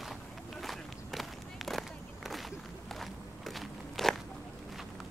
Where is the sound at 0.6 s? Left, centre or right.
Centre.